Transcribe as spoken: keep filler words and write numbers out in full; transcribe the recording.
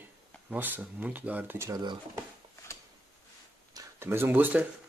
Nossa, muito da hora ter tirado ela. Tem mais um booster.